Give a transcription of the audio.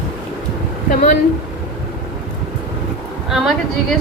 কেমন? আমাকে জিজ্ঞেস।